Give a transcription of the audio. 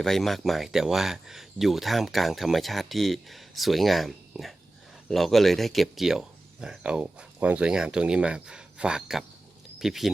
ไว้มากมาย แต่ว่าอยู่ท่ามกลางธรรมชาติที่สวยงามนะ เราก็เลยได้เก็บเกี่ยวเอาความสวยงามตรงนี้มาฝากกับ พี่ๆ